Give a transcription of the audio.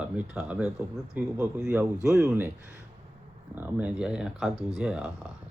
મીઠા. અમે તો પૃથ્વી ઉપર કોઈ દી આવું જોયું નહીં. અમે જે અહીંયા ખાધું છે, આ હા.